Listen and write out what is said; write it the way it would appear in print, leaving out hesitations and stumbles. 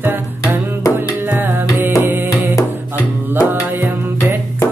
அன்புள்ளமே. Allah M.